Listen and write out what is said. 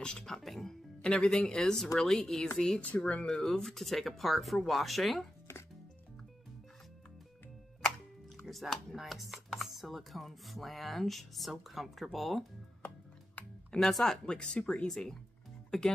Pumping. And everything is really easy to remove, to take apart for washing. Here's that nice silicone flange, so comfortable. And that's that, like super easy. Again,